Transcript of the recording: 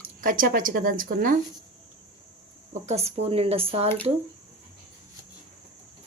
కచ్చా పచ్చిగా దంచుకున్న ఒక స్పూన్ నిండా సాల్ట్.